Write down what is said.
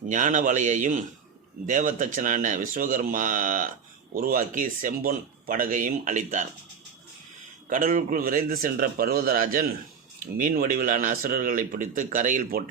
ஞான வலையையும் தேவதச்சனான விஸ்வகர்மா உருவாக்கி செம்பொன் படகையும் அளித்தார். கடலுக்குள் விரைந்து சென்ற பர்வதராஜன் மீன் வடிவிலான அசுரர்களை பிடித்து கரையில் போட்டார்.